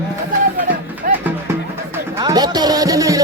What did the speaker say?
Datta Rajanna.